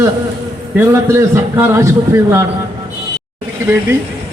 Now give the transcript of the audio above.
കേരളത്തിലെ സർക്കാർ ആശുപത്രികളാണ്. വേണ്ടി.